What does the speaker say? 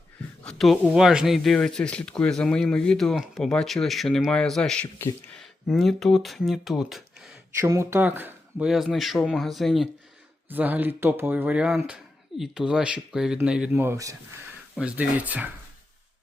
Хто уважний дивиться і слідкує за моїми відео, побачили, що немає защіпки ні тут, ні тут. Чому так? Бо я знайшов в магазині взагалі топовий варіант, і ту защіпку я від неї відмовився. Ось дивіться.